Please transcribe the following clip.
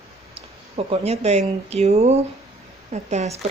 Pokoknya thank you atas.